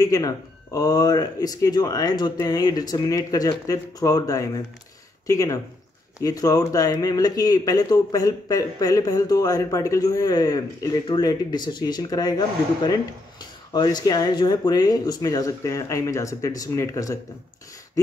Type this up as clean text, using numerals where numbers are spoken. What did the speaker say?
ठीक है ना। और इसके जो आयंस होते हैं ये डिसेमिनेट कर जाते हैं थ्रू आउट the आई में, ठीक है ना। ये थ्रू आउट the आई में मतलब कि पहले पहल तो आयरन पार्टिकल जो है इलेक्ट्रोलाइटिक डिसोसिएशन कराएगा due to current, और इसके आयन जो है पूरे उसमें जा सकते हैं, आई में जा सकते हैं, डिसेमिनेट कर सकते हैं।